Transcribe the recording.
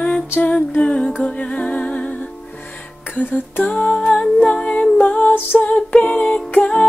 찾는 거야. 그도도한 너의 모습이니까.